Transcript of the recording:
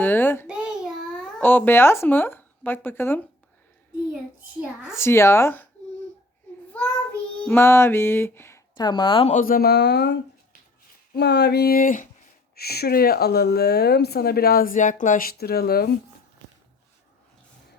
Beyaz. O beyaz mı? Bak bakalım. Diğer siyah. Siyah. Mavi. Mavi. Tamam, o zaman mavi şuraya alalım. Sana biraz yaklaştıralım.